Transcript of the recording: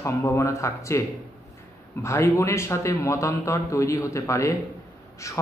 সম্ভাবনা থাকছে। ভাই বোনের সাথে মতান্তর তৈরি হতে পারে।